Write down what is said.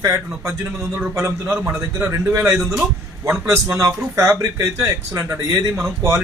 Pattern 1800 రూపాయలు అమ్ముతున్నారు. మన దగ్గర 2500, 1+1 ఆఫర్. ఫ్యాబ్రిక్ అయితే ఎక్సలెంట్ అండి. ఏది మనం క్వాలిటీ.